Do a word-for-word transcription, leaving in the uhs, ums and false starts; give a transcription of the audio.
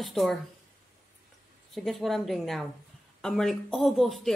Store. So guess what I'm doing now? I'm running all those stairs.